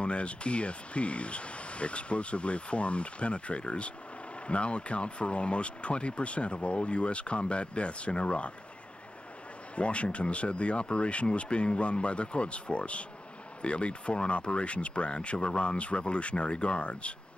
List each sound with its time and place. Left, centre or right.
0.0 s speech: left
9.8 s speech: left